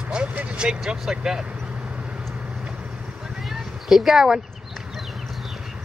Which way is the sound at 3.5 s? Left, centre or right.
Centre.